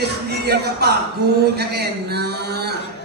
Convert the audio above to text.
Sendirian nggak bagus, nggak enak.